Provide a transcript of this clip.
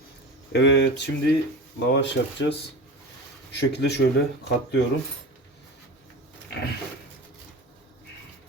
Evet, şimdi lavaş yapacağız. Şu şekilde şöyle katlıyorum.